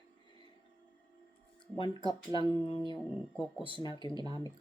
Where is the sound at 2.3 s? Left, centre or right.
Left.